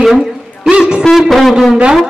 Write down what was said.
İlk sevk olduğunda.